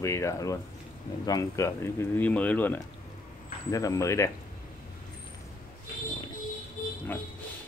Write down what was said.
Vì là luôn, răng cửa như mới luôn ạ, rất là mới đẹp. Đấy.